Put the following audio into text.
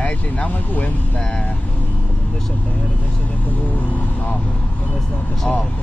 Ai, não aguenta. Deixa estar, deixa que acabou. Ó. Ó.